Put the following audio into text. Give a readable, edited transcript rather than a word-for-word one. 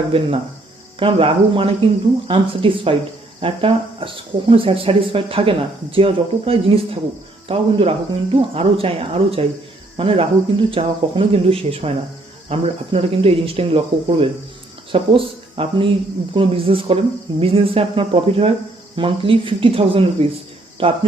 থাকবেন না। কারণ রাহু মানে কিন্তু আনস্যাটিসফাইড, একটা কখনো স্যাটিসফাইড থাকে না। যে যতটাই জিনিস থাকুক তাও কিন্তু রাহু কিন্তু আরও চাই, আরও চাই, মানে রাহু কিন্তু চাওয়া কখনো কিন্তু শেষ হয় না। আপনারা কিন্তু এই জিনিসটা কিন্তু লক্ষ্য করবেন। সাপোজ আপনি কোনো বিজনেস করেন, বিজনেসে আপনার প্রফিট হয় মান্থলি 50,000 রুপিস, তো আপনি